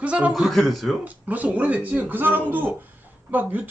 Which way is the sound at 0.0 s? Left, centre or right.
Centre.